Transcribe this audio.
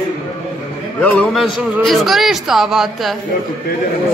Jel, u meni sam Iskorištavate.